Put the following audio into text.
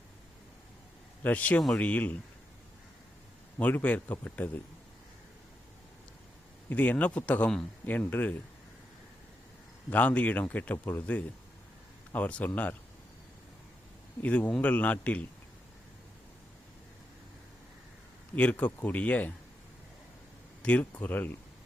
ரஷ்ய மொழியில் மொழிபெயர்க்கப்பட்டது. இது என்ன புத்தகம் என்று காந்தியிடம் கேட்டபொழுது அவர் சொன்னார், இது உங்கள் நாட்டில் இருக்கக்கூடிய திருக்குறள்.